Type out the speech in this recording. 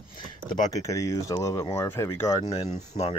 The bucket could have used a little bit more of heavy garden and longer.